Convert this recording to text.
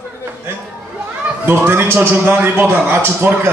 Nurten'in çocuğundan İbo'dan Açı Torka.